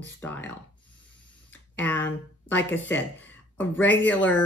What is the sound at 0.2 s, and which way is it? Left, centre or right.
Speech, centre.